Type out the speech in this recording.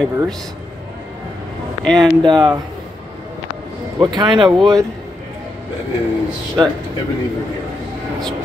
Drivers. And what kind of wood? That is ebony veneer.